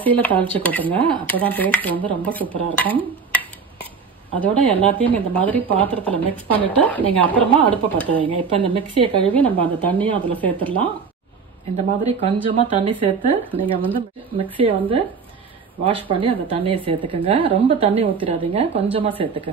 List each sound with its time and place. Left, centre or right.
0.2 s speech: centre
4.4 s speech: centre
8.1 s speech: centre
9.3 s speech: centre
10.0 s speech: centre
10.4 s speech: centre
11.7 s speech: right
13.4 s speech: centre
14.6 s speech: centre